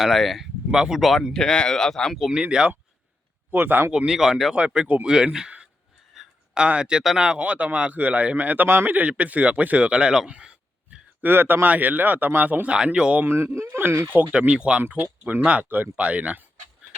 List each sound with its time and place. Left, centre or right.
0.0 s speech: centre
1.3 s speech: centre
2.3 s speech: centre
3.5 s speech: right
3.9 s speech: centre
4.5 s a man's voice: right
6.2 s a sound: centre
6.5 s a man's voice: centre
11.2 s speech: right
12.7 s a man's voice: centre
13.2 s speech: right
14.3 s a man's voice: right
14.8 s a man's voice: right